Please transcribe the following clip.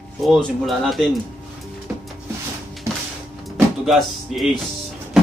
So, simulan natin. Tugas the Ace.